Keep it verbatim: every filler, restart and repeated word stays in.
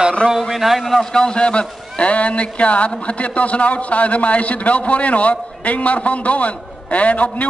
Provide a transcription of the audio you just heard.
Robin Heijnen als kans hebben. En ik ja, had hem getipt als een outsider, maar hij zit wel voorin hoor. Ingmar van Dongen. En opnieuw.